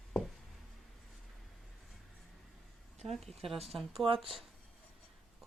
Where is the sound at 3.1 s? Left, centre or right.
Centre.